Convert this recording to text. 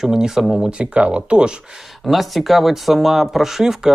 Мені самому цікаво. Тож, нас цікавить сама прошивка.